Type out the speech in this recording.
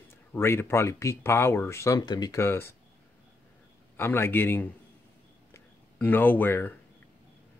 Rated probably peak power or something, because I'm not getting nowhere.